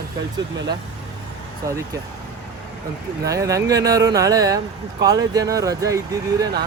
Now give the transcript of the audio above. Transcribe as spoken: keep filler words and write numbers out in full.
ಕಳ್ಸಿದ್ಮೇಲೆ. So ಅದಕ್ಕೆ ನಂಗೇನಾದ್ರು ನಾಳೆ ಕಾಲೇಜ್ ಏನೋ ರಜಾ ಇದ್ದಿದ್ರೆ ನಾನು.